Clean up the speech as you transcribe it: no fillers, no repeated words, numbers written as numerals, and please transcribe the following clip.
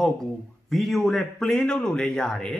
ဟုတ်ဘူး။ဗီဒီယိုလည်း play လုပ်လို့လည်းရတယ်။